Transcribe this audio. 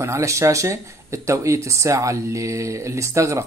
على الشاشة التوقيت الساعة اللي استغرق.